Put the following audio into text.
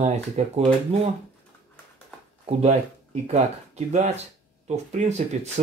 Знаете, какое дно, куда и как кидать, то в принципе.